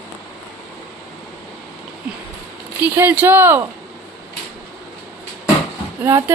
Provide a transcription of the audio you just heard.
কি খেলছো রাতে?